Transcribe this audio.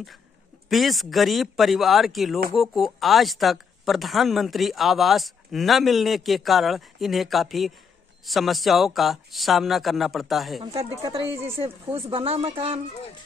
20 गरीब परिवार के लोगों को आज तक प्रधानमंत्री आवास न मिलने के कारण इन्हें काफी समस्याओं का सामना करना पड़ता है। हमका दिक्कत रही जैसे फूस बना मकान।